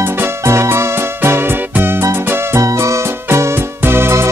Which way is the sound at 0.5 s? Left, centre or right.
Right.